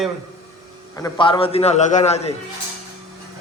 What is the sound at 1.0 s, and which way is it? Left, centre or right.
A man's voice, centre.